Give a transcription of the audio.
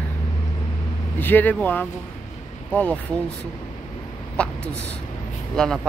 Jeremoabo, Paulo Afonso, Patos, lá na